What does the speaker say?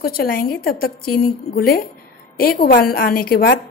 को चलाएंगे तब तक चीनी घुले। एक उबाल आने के बाद।